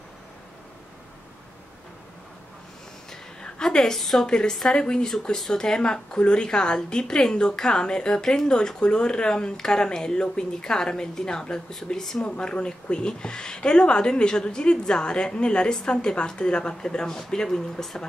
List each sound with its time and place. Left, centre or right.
3.1 s a sound: centre
4.3 s a woman's voice: left
12.2 s a woman's voice: left